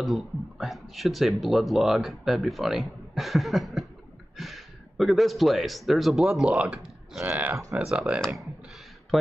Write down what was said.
I should say blood log. That'd be funny. Look at this place. There's a blood log. Yeah, that's not that anything.